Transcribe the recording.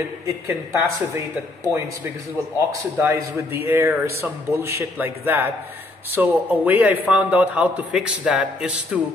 It can passivate at points because it will oxidize with the air or some bullshit like that. So a way I found out how to fix that is to